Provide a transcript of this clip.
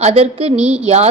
அதற்கு நீ யார்?